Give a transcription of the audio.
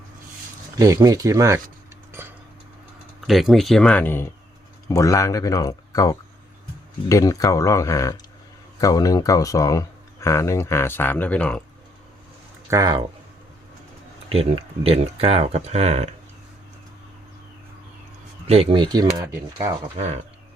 เลขมีที่มาก เลขมีที่มานี่ บนล่างได้พี่น้องเก้า เด่นเก้าร่องหา91 92 51 53ได้พี่น้อง เก้า เด่นเก้ากับห้า เลขมีที่มาเด่นเก้ากับห้า